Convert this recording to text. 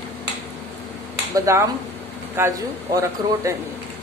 बादाम, काजू और अखरोट हैं ये।